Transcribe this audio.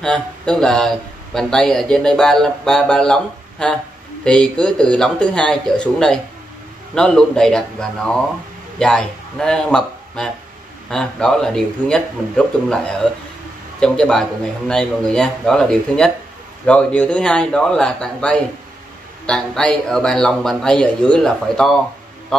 Ha, tức là bàn tay ở trên đây ba lóng ha, thì cứ từ lóng thứ hai trở xuống đây nó luôn đầy đặn và nó dài, nó mập mà ha. Đó là điều thứ nhất mình rút chung lại ở trong cái bài của ngày hôm nay mọi người nha. Đó là điều thứ nhất. Rồi điều thứ hai đó là tạng tay. Tạng tay ở bàn lòng bàn tay ở dưới là phải to.